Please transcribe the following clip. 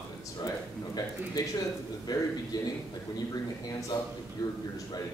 Right? Okay. Make sure that at the very beginning, like when you bring the hands up, you're just ready.